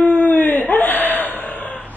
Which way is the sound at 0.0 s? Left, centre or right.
Left.